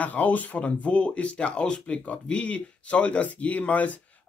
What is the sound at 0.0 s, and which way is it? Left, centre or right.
Speech, left.